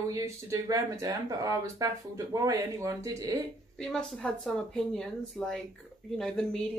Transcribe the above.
Used to do Ramadan, but I was baffled at why anyone did it. But you must have had some opinions, like, you know, the media.